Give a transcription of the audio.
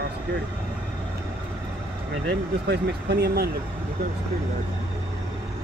Security. I mean, this place makes plenty of money to go to security guards.